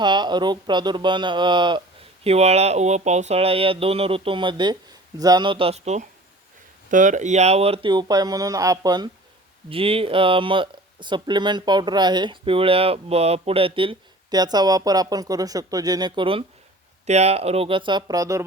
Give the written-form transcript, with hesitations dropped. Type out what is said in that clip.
हा रोग प्रादुर्भाव हिवाळा व पावसाळा या दोन ऋतूमध्ये जाणवत असतो. तर यावरती उपाय म्हणून आपण जी सप्लिमेंट पावडर आहे पिवळ्या पुड्यातील, त्याचा वापर आपण करू शकतो, जेणेकरून त्या रोगाचा प्रादुर्भाव.